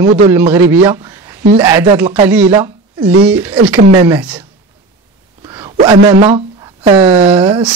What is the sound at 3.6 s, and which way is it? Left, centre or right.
Speech, centre.